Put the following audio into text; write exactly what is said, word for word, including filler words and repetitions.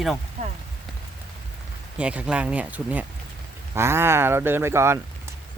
เนาะ ค่ะ เนี่ยข้างล่างเนี่ยชุดเนี้ยอ่าเราเดินไปก่อน